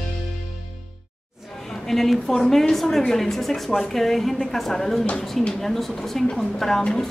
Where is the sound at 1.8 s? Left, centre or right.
Centre.